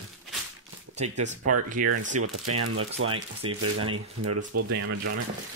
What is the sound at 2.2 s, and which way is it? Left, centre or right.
Speech, right.